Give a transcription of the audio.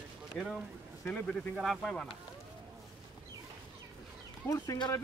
এরকম celebrity singer আর পাইবা না। কোন সিঙ্গারের?